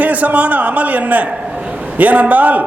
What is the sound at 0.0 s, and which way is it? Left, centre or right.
A man's voice, right.